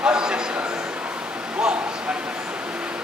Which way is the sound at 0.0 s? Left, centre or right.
Centre.